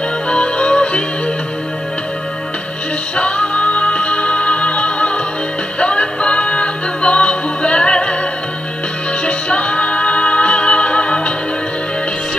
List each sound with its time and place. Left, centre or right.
0.3 s music: left
3.2 s music: left
9.2 s music: left